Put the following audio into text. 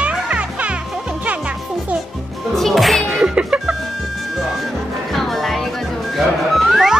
好看，狠狠看到，亲亲。亲亲。看我来一个就是。